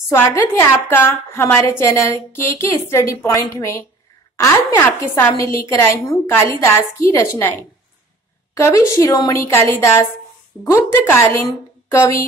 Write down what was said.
स्वागत है आपका हमारे चैनल के स्टडी पॉइंट में। आज मैं आपके सामने लेकर आई हूँ कालिदास की रचनाएं। कवि शिरोमणि कालिदास गुप्तकालीन कवि।